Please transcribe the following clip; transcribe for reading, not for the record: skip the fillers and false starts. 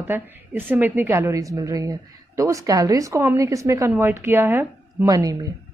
होता है, इससे हमें इतनी कैलोरीज मिल रही हैं। तो उस कैलोरीज को हमने किस में कन्वर्ट किया है? मनी में।